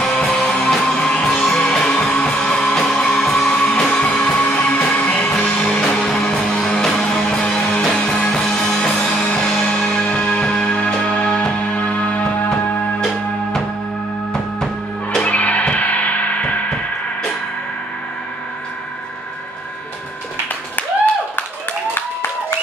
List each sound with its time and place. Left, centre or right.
0.0 s music: centre
9.2 s music: left
15.2 s music: left
20.7 s a sound: left